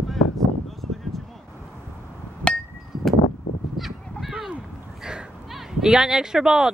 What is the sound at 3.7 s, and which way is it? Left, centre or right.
Honk, centre.